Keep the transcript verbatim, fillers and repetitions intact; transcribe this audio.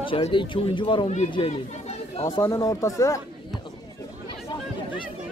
İçeride iki oyuncu var on bir C'nin. Hasan'ın ortası.